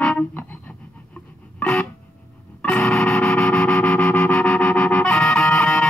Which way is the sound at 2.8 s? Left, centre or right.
Centre.